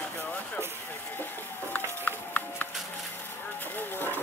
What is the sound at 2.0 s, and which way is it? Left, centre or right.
Run, left.